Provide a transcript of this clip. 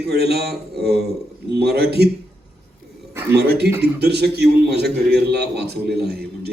वेळेला मराठी दिग्दर्शक येऊन माझ्या करिअरला वाचवलेलं आहे. म्हणजे.